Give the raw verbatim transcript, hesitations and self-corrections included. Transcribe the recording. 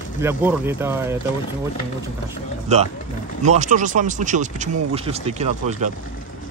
Для города это, это очень, очень, очень хорошо. Да. Да. Ну а что же с вами случилось? Почему вы вышли в стыки, на твой взгляд?